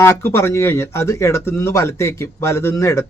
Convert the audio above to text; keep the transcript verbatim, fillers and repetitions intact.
നാക്ക് പറഞ്ഞു കഴിഞ്ഞാൽ അത് ഇടത്തു നിന്ന് വലത്തേക്കും വലത്തു നിന്ന് ഇട.